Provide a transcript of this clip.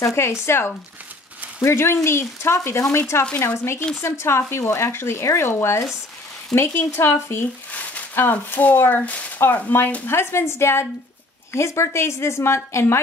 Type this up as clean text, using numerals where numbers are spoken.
Okay, so we were doing the toffee, the homemade toffee, and I was making some toffee. Well, actually, Aeriol was making toffee for my husband's dad. His birthday's this month, and my